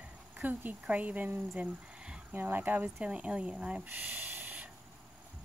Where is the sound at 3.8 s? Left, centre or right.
Right.